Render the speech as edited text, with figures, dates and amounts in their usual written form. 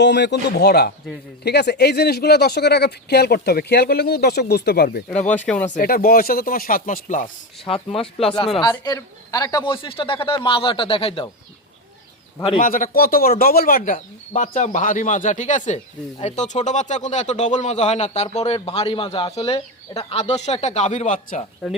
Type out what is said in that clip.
লোমে কিন্তু ভরা। জি জি ঠিক আছে, এই জিনিসগুলো দর্শকের আগে খেয়াল করতে হবে, খেয়াল করলে কিন্তু দর্শক বুঝতে পারবে। এটা বয়স কেমন আছে? এটার বয়স আছে তোমার 7 মাস প্লাস। 7 মাস প্লাস মাইনাস। আর এর আরেকটা বৈশিষ্ট্য দেখা দাও, মাজাটা দেখাই দাও। ভারী। মাজাটা কত বড়, ডবল বাচ্চা, ভারী মাজা, ঠিক আছে? এই তো ছোট বাচ্চা কিন্তু এত ডবল মাজা হয় না, তারপরে ভারী মাজা। আসলে এটা আদর্শ একটা গাভীর বাচ্চা।